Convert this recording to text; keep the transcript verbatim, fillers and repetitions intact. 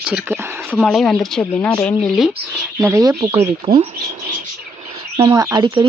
வச்சிருக்கு. ஸோ மழை வந்துருச்சு அப்படின்னா ரெயின் லில்லி நிறைய பூக்கள் விற்கும். நம்ம அடிக்கடி.